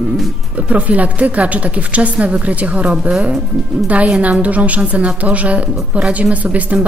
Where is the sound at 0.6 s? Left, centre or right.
Right.